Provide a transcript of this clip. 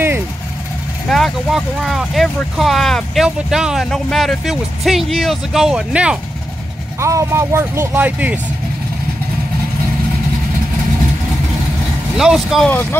Now I can walk around every car I've ever done, no matter if it was 10 years ago or now. All my work look like this. No scars, no.